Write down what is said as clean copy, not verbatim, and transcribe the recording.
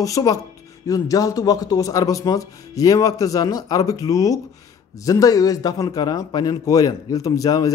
اوس سُہ وقت یُس زَن جہالتُک وقت اوس عربَس منٛز، ییٚمہِ وقتہٕ زَن عربٕکۍ لوٗکھ زِندَے ٲسۍ دفن کران پنٛنٮ۪ن کورٮ۪ن، ییٚلہِ تِم۔